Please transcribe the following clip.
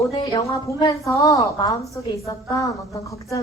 오늘 영화 보면서 마음속에 있었던 어떤 걱정.